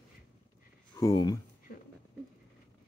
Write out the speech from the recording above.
Whom.